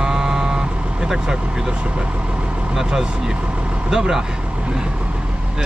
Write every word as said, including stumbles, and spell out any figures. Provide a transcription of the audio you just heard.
I tak trzeba kupić do szybę na czas żniw. Dobra.